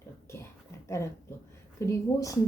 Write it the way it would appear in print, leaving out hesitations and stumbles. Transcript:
이렇게 발가락도. 그리고.